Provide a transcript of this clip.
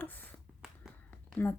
На.